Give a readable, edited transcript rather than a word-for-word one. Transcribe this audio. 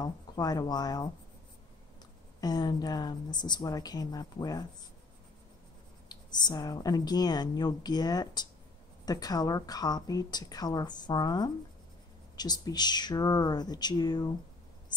Quite a while. And this is what I came up with. So, and again, you'll get the color copied to color from. Just be sure that you